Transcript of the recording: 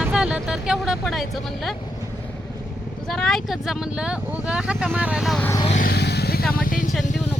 झालं तर केवढं पडायचं म्हणलं. तू जरा ऐकत जा म्हणलं, उगा हाका मारायला लावू नको, रिकामं टेन्शन देऊ नको.